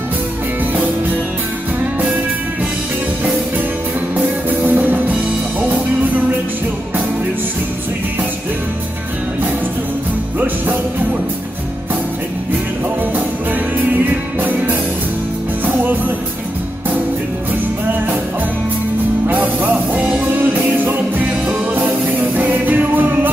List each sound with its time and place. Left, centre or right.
4.5 s music: right
15.6 s music: right
19.2 s music: right